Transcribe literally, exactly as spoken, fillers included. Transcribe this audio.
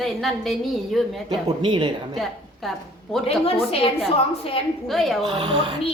ได้นั่นได้นี่อยู่แหมจ้ะ จนปลดหนี้เลยเหรอครับแม่ จะกับปลด ได้เงิน กับปลดแสน อยู่จ้ะ สองแสน เคยเอา ปลดหนี้